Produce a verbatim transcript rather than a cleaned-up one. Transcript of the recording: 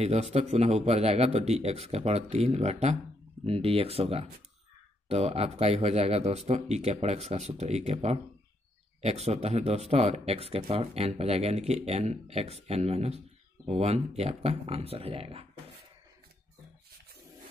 दोस्तों पुनः ऊपर जाएगा तो डी एक्स के पावर तीन बटा डी एक्स होगा, तो आपका ये हो जाएगा दोस्तों ई के पावर एक्स का सूत्र ई के पावर एक्स होता है दोस्तों, और एक्स के पावर एन पर जाएगा यानी कि n x n minus one, ये आपका आंसर हो जाएगा।